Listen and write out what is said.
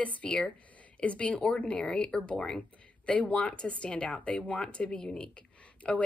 Fear is being ordinary or boring. They want to stand out. They want to be unique. A way